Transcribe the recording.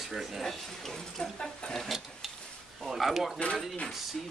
Right now. I walked in, I didn't even see.